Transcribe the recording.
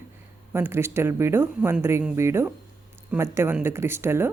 ಒಂದು ಕ್ರಿಸ್ಟಲ್ ಬೀಡು, ಒಂದು ರಿಂಗ್ ಬೀಡು ಮತ್ತು ಒಂದು ಕ್ರಿಸ್ಟಲು.